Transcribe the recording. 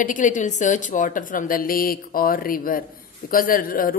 It will search water from the lake or river because the